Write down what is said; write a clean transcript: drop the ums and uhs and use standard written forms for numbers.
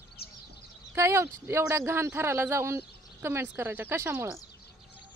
काय एवढ्या घाण थराला जाऊन कमेंट्स करायच्या कशामुळं?